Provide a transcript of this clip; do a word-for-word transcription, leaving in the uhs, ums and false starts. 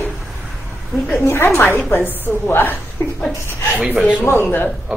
你个你还买一本书啊？什么一本书？解梦的。